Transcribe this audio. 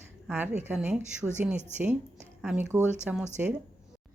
আর এখানে সুজি নিচ্ছি আমি গোল চামচের।